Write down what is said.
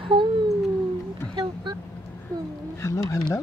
Oh, hello. Hello, hello.